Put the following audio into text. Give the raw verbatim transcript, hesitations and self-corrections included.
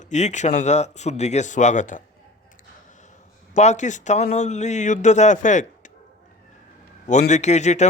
ಈ ಕ್ಷಣದ ಸುದ್ದಿಗೆ ಸ್ವಾಗತ. ಪಾಕಿಸ್ತಾನಲ್ಲಿ ಯುದ್ಧದ ಎಫೆಕ್ಟ್. ಒಂದು ಕೆ ಜಿ.